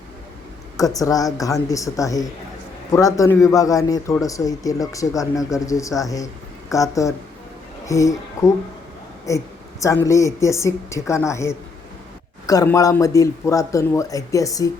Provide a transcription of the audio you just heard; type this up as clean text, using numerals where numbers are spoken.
कचरा घाण दिसत आहे. पुरातन विभागाने थोडंसं इथे लक्ष घालणं गरजेचं आहे, का तर हे खूप एक चांगले ऐतिहासिक ठिकाण आहेत. करमाळामधील पुरातन व ऐतिहासिक.